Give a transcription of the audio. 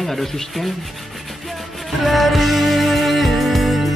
Ada sustain.